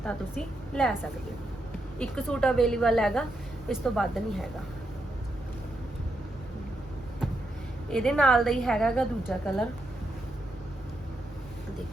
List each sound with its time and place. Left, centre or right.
0.0 s a woman's voice: centre
2.0 s a woman's voice: centre
7.9 s a woman's voice: centre